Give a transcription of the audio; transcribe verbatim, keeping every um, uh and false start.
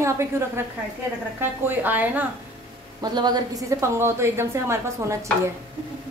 यहाँ पे क्यों रख रखा है? इसलिए रख रखा है कोई आए ना, मतलब अगर किसी से पंगा हो तो एकदम से हमारे पास होना चाहिए।